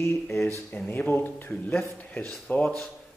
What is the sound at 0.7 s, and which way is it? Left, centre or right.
A man's voice, left.